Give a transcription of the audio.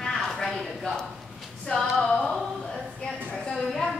Have ready to go. So let's get started. So if you have